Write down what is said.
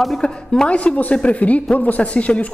Mas se você preferir, quando você assiste ali os